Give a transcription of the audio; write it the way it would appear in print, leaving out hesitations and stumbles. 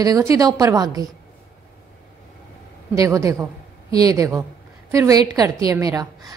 देखो सीधा ऊपर भाग गई, देखो देखो ये देखो, फिर वेट करती है मेरा।